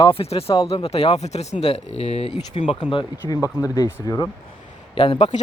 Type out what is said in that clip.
Yağ filtresi aldım. Zaten yağ filtresini de 3000 bakımda, 2000 bakımda bir değiştiriyorum. Yani bakacağım.